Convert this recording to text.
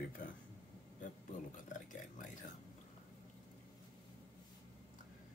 But we'll look at that again later.